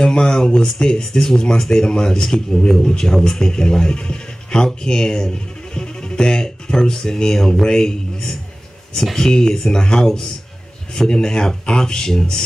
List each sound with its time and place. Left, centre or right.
0.0 s speech: centre